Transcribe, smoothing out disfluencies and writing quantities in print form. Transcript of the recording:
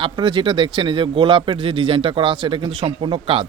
আপনারা যেটা দেখছেন এই যে গোলাপের যে ডিজাইনটা করা আছে, এটা কিন্তু সম্পূর্ণ কাজ।